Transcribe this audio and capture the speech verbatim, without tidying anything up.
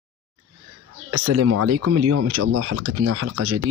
السلام عليكم. اليوم إن شاء الله حلقتنا حلقة جديدة.